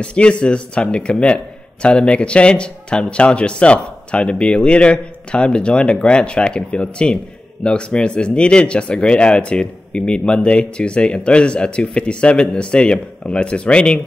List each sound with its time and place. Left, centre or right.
0.0 s speech: left